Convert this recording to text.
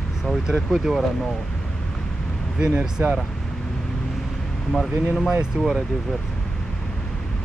Sau e trecut de ora 9. Vineri seara. Cum ar veni, nu mai este ora de vârf.